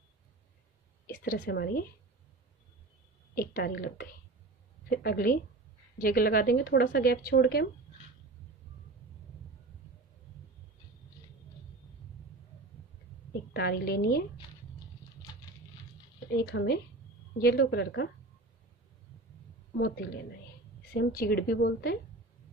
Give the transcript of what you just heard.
इस तरह से हमारी एक तारी लग गई। फिर अगली जगह लगा देंगे, थोड़ा सा गैप छोड़ के हम। एक तारी लेनी है, एक हमें येलो कलर का मोती लेना है, इसे हम चीड़ भी बोलते हैं।